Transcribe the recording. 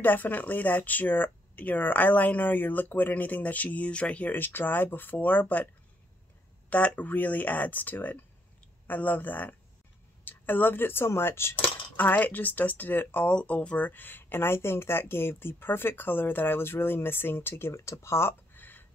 Definitely that your eyeliner, your liquid, or anything that you use right here is dry before, but that really adds to it. I love that. I loved it so much. I just dusted it all over, and I think that gave the perfect color that I was really missing to give it to pop.